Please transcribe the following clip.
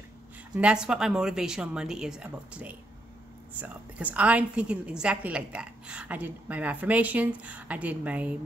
And that's what my Motivational Monday is about today. So, because I'm thinking exactly like that. I did my affirmations. I did my